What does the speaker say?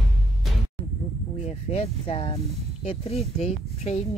Group, we have had a 3-day training.